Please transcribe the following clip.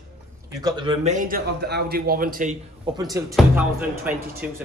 You've got the remainder of the Audi warranty up until 2022, so